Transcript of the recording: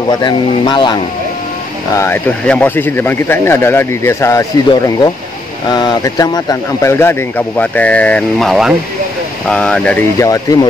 Kabupaten Malang. Nah, itu yang posisi di depan kita ini adalah di Desa Sidorenggo, Kecamatan Ampel Gading, Kabupaten Malang, dari Jawa Timur.